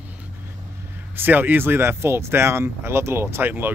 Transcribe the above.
See how easily that folds down. I love the little Titan logo.